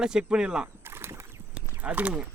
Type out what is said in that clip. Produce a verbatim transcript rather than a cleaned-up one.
Check பண்ணிடலாம். அதுங்க.